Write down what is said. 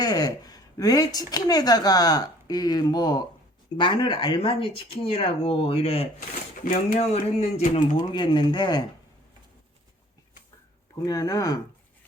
왜 치킨에다가 이 뭐 마늘 알마니 치킨이라고 이래 명명을 했는지는 모르겠는데 보면은.